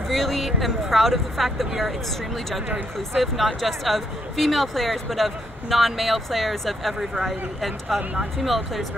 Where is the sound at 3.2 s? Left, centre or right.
Centre.